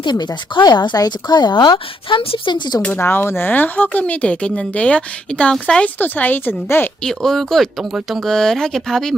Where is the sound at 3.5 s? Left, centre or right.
Left.